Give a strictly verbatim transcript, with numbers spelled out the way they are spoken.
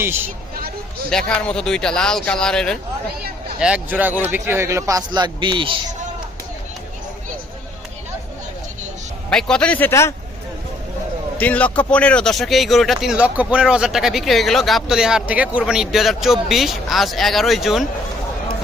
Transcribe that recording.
দেখার মতো দুইটা লাল কালারের এক জোড়া গরু বিক্রি হয়ে গেল পাঁচ লাখ বিশ। ভাই, কত নিচ্ছে এটা? তিন লক্ষ পনেরো। দর্শক, এই গরুটা তিন লক্ষ পনেরো হাজার টাকা বিক্রি হয়ে গেল গাবতলী হাট থেকে, কুরবানি ঈদ দুই হাজার চব্বিশ, আজ এগারোই জুন।